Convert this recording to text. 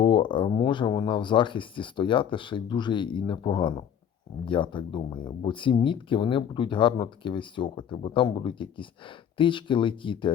Може вона в захисті стояти ще й дуже і непогано. Я так думаю. Бо ці мітки, вони будуть гарно таки вистьохати, бо там будуть якісь тички летіти.